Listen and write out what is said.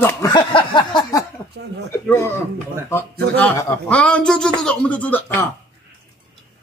好，啊，坐坐坐坐，我们都坐的啊。